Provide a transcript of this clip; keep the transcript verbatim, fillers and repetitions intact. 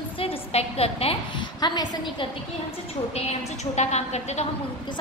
उनसे रिस्पेक्ट करते हैं। हम ऐसा नहीं करते कि हमसे छोटे हैं, हमसे छोटा काम करते हैं तो हम उनके।